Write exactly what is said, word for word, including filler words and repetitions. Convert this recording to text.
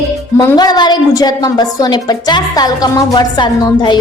મંગળવારે ગુજરાતમાં બસો ને પચાસ તાલુકામાં વરસાદ નોંધાયો.